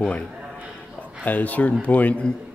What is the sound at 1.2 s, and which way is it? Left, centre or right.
Speech, left.